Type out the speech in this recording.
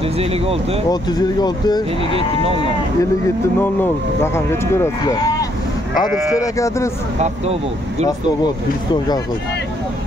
156 656 57 00 57 00 raqamga chiqarasizlar. Adres kerak, adres? Paxtaobod. Paxtaobod, Guliston kolxoz.